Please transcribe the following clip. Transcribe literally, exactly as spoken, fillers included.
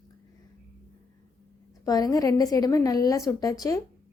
பாருங்கள், ரெண்டு சைடுமே நல்லா சுட்டாச்சு.